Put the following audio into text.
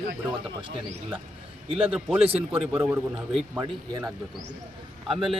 ಬಿಡುವಂಥ ಪ್ರಶ್ನೆನೇ ಇಲ್ಲ. ಇಲ್ಲಾಂದರೆ ಪೊಲೀಸ್ ಎನ್ಕ್ವೈರಿ ಬರೋವರೆಗೂ ನಾವು ವೆಯ್ಟ್ ಮಾಡಿ ಏನಾಗಬೇಕು ಅಂತ. ಆಮೇಲೆ.